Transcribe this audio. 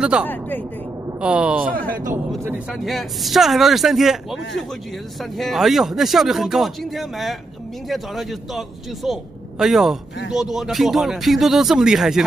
得到。哎，对对。哦。上海到我们这里3天。上海到这3天。我们寄回去也是3天。哎呦，那效率很高。今天买，明天早上就到就送。哎呦，拼多多，拼多多这么厉害，现在。